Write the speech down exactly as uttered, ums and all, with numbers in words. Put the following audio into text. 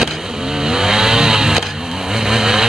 (no speech)